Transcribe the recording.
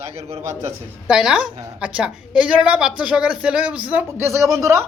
আগের ঘরে বাচ্চা আছে। তাই না? হ্যাঁ। আচ্ছা, এই জোড়াটা বাচ্চা সহকারে সেল হয়ে গেছে বন্ধুরা।